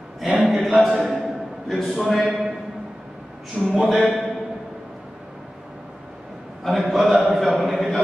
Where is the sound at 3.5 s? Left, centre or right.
Centre.